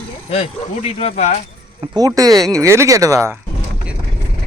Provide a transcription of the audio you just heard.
ஏய், கூட்டிட்டு வாப்பா. பூட்டு இங்கே வெளி கேட்டவா?